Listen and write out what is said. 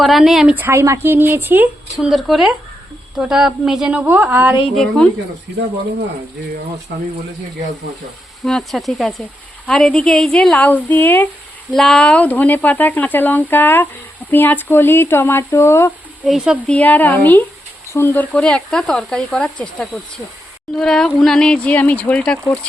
কড়ানে আমি ছাই মাখিয়ে নিয়েছি সুন্দর করে, তো ওটা মেজে নেবো। আর এই দেখুন, কেন সিধা বলো না যে আমার স্বামী বলেছে গ্যাস বাঁচাও। আচ্ছা ঠিক আছে। আর এদিকে এই যে লাউ দিয়ে, লাউ, ধনে পাতা, কাঁচা লঙ্কা, পেঁয়াজ কলি, টমেটো এইসব দিয়ে আর আমি সুন্দর করে একটা তরকারি করার চেষ্টা করছি। বন্ধুরা, উনানে যে আমি ঝোলটা করছি।